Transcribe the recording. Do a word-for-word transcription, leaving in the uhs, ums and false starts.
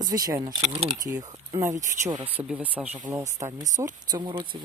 Звичайно, що в ґрунті їх навіть вчора собі висаджувала останній сорт. В цьому році.